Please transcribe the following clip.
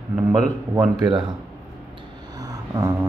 Number 1 पे रहा।